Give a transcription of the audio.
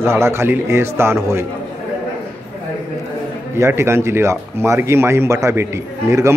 झाडाखालील हे स्थान होय. या ठिकाणची लीळा. मार्गी माहीम भटा भेटी. निर्गम.